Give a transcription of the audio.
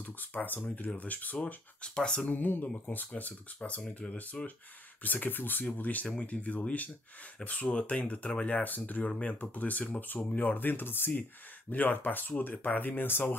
Do que se passa no interior das pessoas, o que se passa no mundo é uma consequência do que se passa no interior das pessoas. Por isso é que a filosofia budista é muito individualista. A pessoa tem de trabalhar-se interiormente para poder ser uma pessoa melhor dentro de si, melhor para a dimensão.